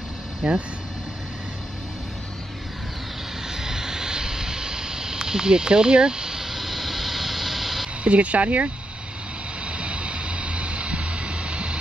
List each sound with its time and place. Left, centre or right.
0.4 s speech: right
3.5 s vehicle: centre
8.0 s speech: right
9.7 s vehicle: right